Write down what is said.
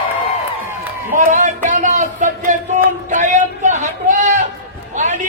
मराठ्यांना सत्तेतून कायमचा हटवा आणि.